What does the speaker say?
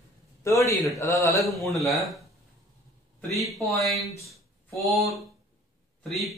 Third unit, அதாவது அலகு 3ல 3.4, 3.